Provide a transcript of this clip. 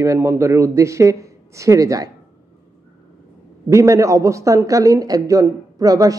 বিমানবন্দরের উদ্দেশ্যে ছেড়ে যায়। বিমানে অবস্থানকালীন একজন প্রবাসী।